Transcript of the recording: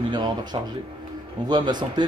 Une erreur de recharger. On voit ma santé.